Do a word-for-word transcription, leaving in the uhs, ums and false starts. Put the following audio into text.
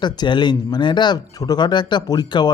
একটা চ্যালেঞ্জ, মানে এটা ছোটোখাটো একটা পরীক্ষা।